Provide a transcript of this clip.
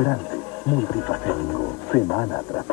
Multifacético, semana tras.